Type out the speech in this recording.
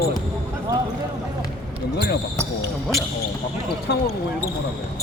영건이랑 바꾸고. 영건이야? 어, 바꾸고 창호 보고 1번 보라 그래.